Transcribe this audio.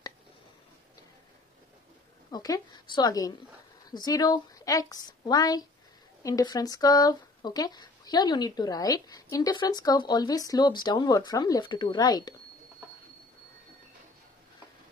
Okay, so again 0, x, y, indifference curve. Okay, here you need to write indifference curve always slopes downward from left to right.